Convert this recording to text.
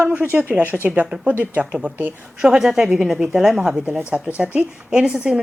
কর্মসূচি ও ক্রীড়া সচিব ডক্টর প্রদীপ চক্রবর্তী। শোভাযাত্রায় বিভিন্ন বিদ্যালয়, মহাবিদ্যালয়ের ছাত্রছাত্রী, এনএসএস।